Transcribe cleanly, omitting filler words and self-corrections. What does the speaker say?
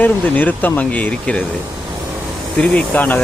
பேருந்து நிறுத்தம் அங்கே இருக்கிறது. திருவிக நகர்.